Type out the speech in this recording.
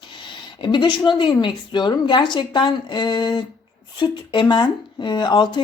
Bir de şuna değinmek istiyorum. Gerçekten süt emen 6